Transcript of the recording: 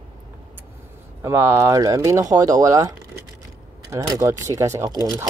咁啊，兩邊都開到噶啦，係啦，佢個設計成個罐頭。